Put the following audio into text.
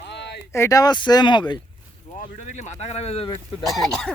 এইটা আবার সেম হবে। ভিডিও দেখলে মাথা খারাপ হয়ে যাবে, একটু দেখেন।